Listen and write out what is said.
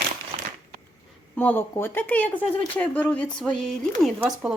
Молоко таке, як зазвичай беру від своєї лінії, 2,5.